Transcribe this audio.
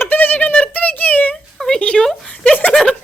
നിർത്തി വെച്ചിരിക്കണം, നിർത്തി വെക്ക്. അയ്യോ.